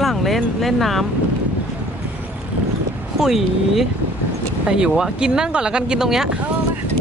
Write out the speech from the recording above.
รั่งเล่นเล่นน้ำ หุย แต่หิวอะกินนั่นก่อนแล้วกันกินตรงเนี้ย